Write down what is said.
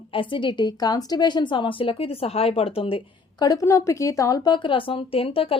Acidity, constipation సమస్యలకు ఇది సహాయపడుతుంది. కడుపు నొప్పికి తమలపాకు రసం తేనెతో.